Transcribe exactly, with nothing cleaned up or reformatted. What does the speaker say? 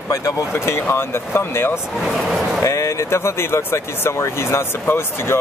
By double clicking on the thumbnails, and it definitely looks like he's somewhere he's not supposed to go.